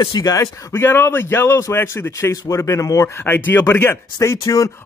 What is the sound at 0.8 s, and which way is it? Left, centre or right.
A man's voice, left.